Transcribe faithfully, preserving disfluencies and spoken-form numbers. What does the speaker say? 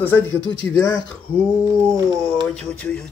Az egyiket úgy hívják, hogy, hogy, hogy, hogy.